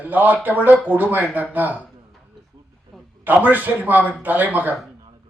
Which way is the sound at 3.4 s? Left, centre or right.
Right.